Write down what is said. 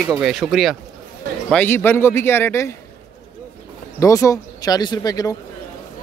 हो गए, शुक्रिया भाई जी। बंद गोभी क्या रेट है? 240 रुपये किलो।